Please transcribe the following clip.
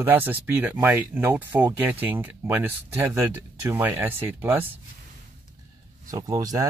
So that's the speed that my Note 4 getting when it's tethered to my S8 Plus. So close that.